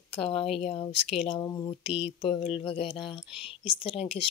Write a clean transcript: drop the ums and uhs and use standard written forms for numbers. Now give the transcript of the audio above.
का या उसके अलावा मोती, पर्ल वगैरह इस तरह के।